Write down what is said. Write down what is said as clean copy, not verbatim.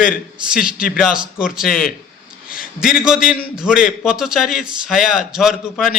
সৃষ্টি বিরাজ করছে। দীর্ঘদিন ধরে পথচারী ছায়া ঝড় তুফানে।